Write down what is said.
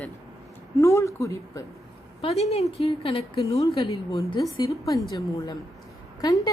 நூல் குறிப்பு. 18 கீழ்கணக்கு நூல்களில் ஒன்று சிறுபஞ்சமூலம். கண்ட.